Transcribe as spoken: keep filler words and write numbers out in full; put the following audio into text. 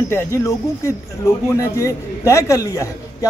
है। ये लोगों के लोगों ने ये तय कर लिया है कि।